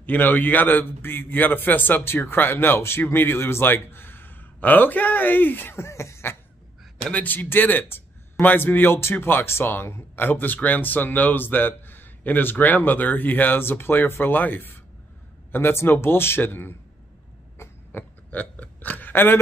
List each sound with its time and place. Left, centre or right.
0.0 s a man's voice: left
7.1 s a man's voice: left
10.2 s a man's voice: left
17.9 s burping: left